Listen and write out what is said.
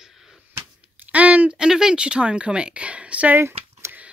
And an Adventure Time comic. So